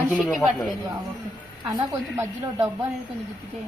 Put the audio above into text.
మనిషికి ఇవ్వట్లేదు. ఓకే అన్న, కొంచెం మధ్యలో డబ్బు అనేది కొంచెం గుర్తు చేయండి.